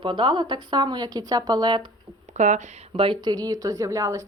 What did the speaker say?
Подала так само, як і ця палетка By Terry, то з'являлась.